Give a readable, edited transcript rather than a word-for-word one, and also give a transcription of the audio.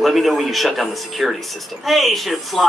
Let me know when you shut down the security system. Patience,